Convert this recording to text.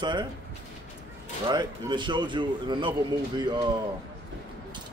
Saying? Right? And it showed you in another movie,